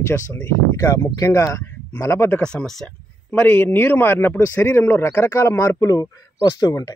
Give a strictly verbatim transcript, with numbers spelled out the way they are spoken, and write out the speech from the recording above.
చేస్తుంది. ఇక ముఖ్యంగా మలబద్ధక సమస్య. మరి నీరు మారినప్పుడు శరీరంలో రకరకాల మార్పులు వస్తూ ఉంటాయి.